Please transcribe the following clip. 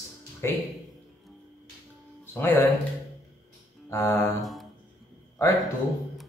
Okay? So ngayon, R2.